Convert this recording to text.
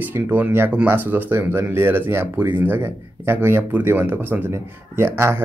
Skin tone यहाँको मासु जस्तै हुन्छ नि, लिएर चाहिँ यहाँ पुरिदिन्छ क्या। यहाँको यहाँ पुरिदियो भने त कस्तो हुन्छ नि, यहाँ आँखा।